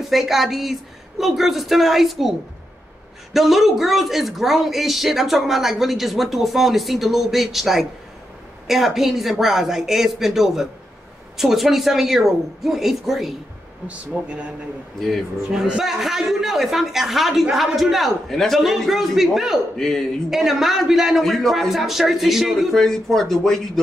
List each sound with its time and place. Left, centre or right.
0.0 s speech: centre
3.3 s speech: centre
13.8 s speech: centre
15.0 s speech: centre
20.2 s speech: centre